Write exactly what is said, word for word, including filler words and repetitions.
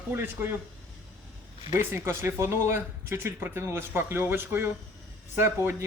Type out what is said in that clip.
Пулечкою. Бисенько шліфанули, чуть-чуть протягнули шпакльовочкою. Все по одній.